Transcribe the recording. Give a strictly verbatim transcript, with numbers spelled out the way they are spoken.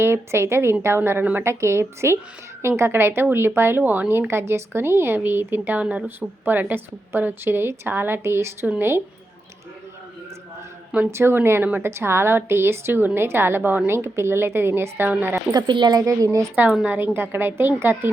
KFC అయితే తింటా ఉన్నారనమాట. కేఎఫ్సి ఇంకా అక్కడైతే ఉల్లిపాయలు, ఆనియన్ కట్ చేసుకొని అవి తింటా ఉన్నారు. సూపర్ అంటే సూపర్ వచ్చినాయి, చాలా టేస్ట్ ఉన్నాయి, మంచిగా ఉన్నాయి అనమాట. చాలా టేస్టీగా ఉన్నాయి, చాలా బాగున్నాయి. ఇంకా పిల్లలు అయితే తినేస్తూ ఉన్నారు. ఇంకా పిల్లలు అయితే తినేస్తూ ఉన్నారు. ఇంకా అక్కడైతే ఇంకా.